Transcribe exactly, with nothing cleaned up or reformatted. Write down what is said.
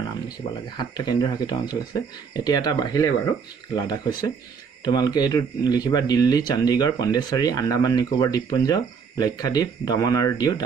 নাম লিখিব লাগে। সাতটা কেন্দ্ৰীয় শাসিত অঞ্চল আছে, এতিয়া এটা বাঢ়িলে বাৰু, লাডাখ হৈছে। তোমালোকে এইটো লিখিবা দিল্লী, চণ্ডীগড়, পণ্ডিচেৰী, আন্দামান নিকোবৰ দ্বীপপুঞ্জ, লক্ষাদ্বীপ, দমন আৰু দিউ।